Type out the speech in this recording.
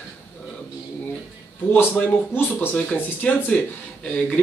По своему вкусу, по своей консистенции.